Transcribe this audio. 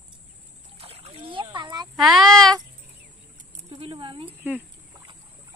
হ্যাঁ। আমি।